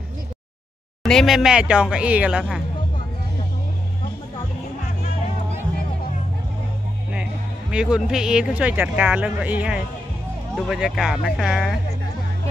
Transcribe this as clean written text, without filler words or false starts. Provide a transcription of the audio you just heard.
นี่แม่จองเก้าอี้กันแล้วค่ะ นี่มีคุณพี่อีทเขาช่วยจัดการเรื่องเก้าอี้ให้ ดูบรรยากาศนะคะ